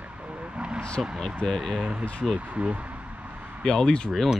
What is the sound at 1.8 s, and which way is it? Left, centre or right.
Speech, right.